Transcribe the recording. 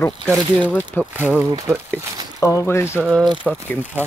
Don't gotta deal with popo, but it's always a fucking